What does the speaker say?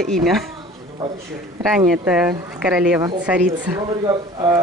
Имя. Рани — это королева, царица.